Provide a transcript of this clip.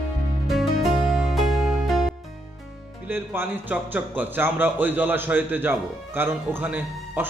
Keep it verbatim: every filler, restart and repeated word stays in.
বিলের পানি চকচক করছে। আমরা ওই জলাশয়েতে যাব, কারণ ওখানে।